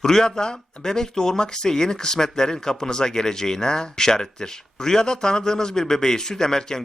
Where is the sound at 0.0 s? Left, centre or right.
Centre.